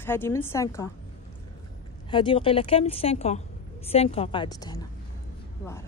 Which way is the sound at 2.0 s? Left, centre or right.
Centre.